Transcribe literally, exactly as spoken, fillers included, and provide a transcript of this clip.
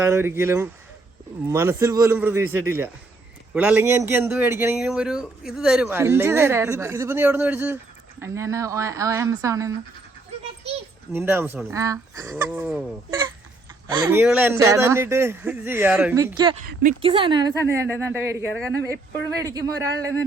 ഞാൻ ഒരിക്കലും മനസ്സിൽ പോലും പ്രതീക്ഷിച്ചിട്ടില്ല. ഇവിടെ അല്ലെങ്കിൽ എനിക്ക് എന്ത് മേടിക്കണമെങ്കിലും ഒരു ഇത് തരും. അല്ലെങ്കിൽ ഇത് ഇതിപ്പോ നീ എവിടെ നിന്ന് മേടിച്ചത്? ഞാൻ ആമസോണിൽ നിന്ന്. നിന്റെ ആമസോൺ? ആ. ഓ, അല്ലെങ്കിൽ ഇവിടെ എന്റെ തന്നിട്ട് ഇത് ചെയ്യാറ്. മിക്ക മിക്ക സാധനങ്ങളും സണ്ണി ചേട്ടൻ മേടിക്കാറ്. കാരണം എപ്പോഴും മേടിക്കുമ്പോൾ ഒരാളുടെ.